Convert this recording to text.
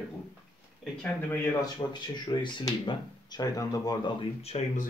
Kendime yer açmak için şurayı sileyim ben. Çaydan da bu arada alayım. Çayımızı.